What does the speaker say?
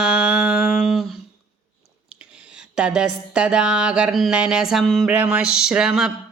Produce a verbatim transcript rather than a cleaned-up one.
തതസ്തദാകർണന സംഭ്രമശ്രമ.